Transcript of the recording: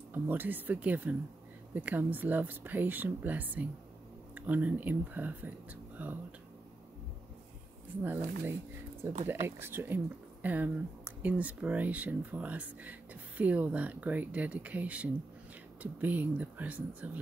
And what is forgiven becomes love's patient blessing on an imperfect world. Isn't that lovely? So a bit of extra inspiration for us to feel that great dedication to being the presence of